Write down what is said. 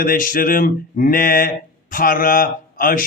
Arkadaşlarım ne para.